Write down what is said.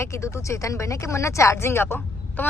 કીધું તું ચેતનભાઈને કે મને ચાર્જિંગ આપો. તો.